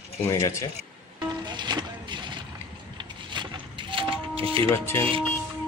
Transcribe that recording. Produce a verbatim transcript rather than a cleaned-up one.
কমে গেছে, দেখতেই পাচ্ছেন।